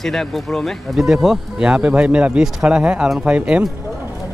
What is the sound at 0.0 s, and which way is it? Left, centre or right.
Speech, centre.